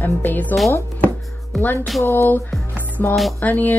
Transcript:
and basil, lentil, a small onion.